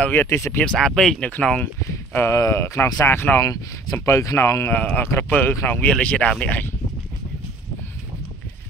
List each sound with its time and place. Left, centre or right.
0.1 s speech: left
0.7 s speech: centre
1.9 s speech: left
3.4 s speech: left
4.7 s speech: left
5.9 s speech: centre